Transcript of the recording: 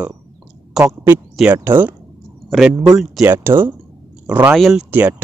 Cockpit Theatre, Red Bull Theatre, Royal Theatre.